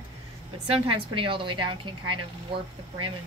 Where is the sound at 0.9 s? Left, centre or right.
Right.